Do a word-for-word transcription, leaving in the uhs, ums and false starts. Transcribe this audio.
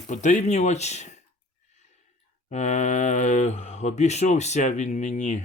Подрібнювач. Е, обійшовся він мені.